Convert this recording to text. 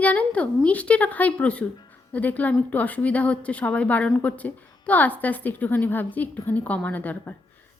জানেন তো মিষ্টিটা খাই প্রচুর, তো দেখলাম একটু অসুবিধা হচ্ছে, সবাই বারণ করছে, তো আস্তে আস্তে একটুখানি ভাবছি একটুখানি কমানো দরকার।